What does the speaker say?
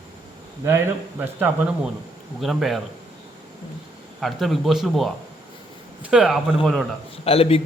എന്തായാലും ബെസ്റ്റ് അപ്പനും മോനും ഉഗ്രം പേര്. അടുത്ത ബിഗ് ബോസിൽ പോവാം അപ്പനും മോനോട്ടാ. അല്ല, ബിഗ്.